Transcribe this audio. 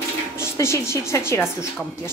Przecież ty się dzisiaj trzeci raz już kąpiesz.